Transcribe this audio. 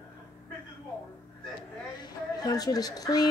Comes with this clean.